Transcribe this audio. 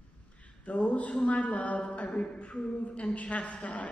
Those whom I love, I reprove and chastise.